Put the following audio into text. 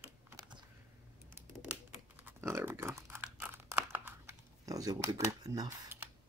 Oh, there we go. I was able to grip enough.